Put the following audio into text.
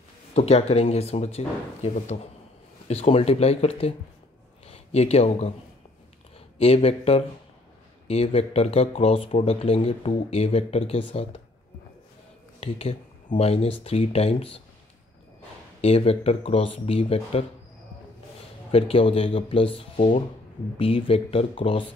तो क्या करेंगे इसमें बच्चे, ये बताओ, इसको मल्टीप्लाई करते हैं, ये क्या होगा, ए वेक्टर का क्रॉस प्रोडक्ट लेंगे 2 ए वेक्टर के साथ, ठीक है, minus 3 times A vector cross B vector, फिर क्या हो जाएगा plus 4 B vector cross।